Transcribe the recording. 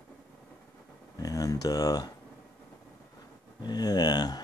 And yeah.